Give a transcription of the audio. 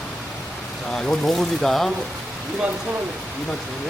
자, 요 농어입니다. 21,000원이요. 21,000원이요.